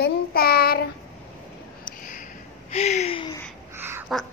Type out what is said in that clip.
Bentar.